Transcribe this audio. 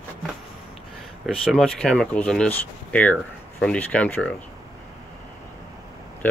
There's so much chemicals in this air from these chemtrails.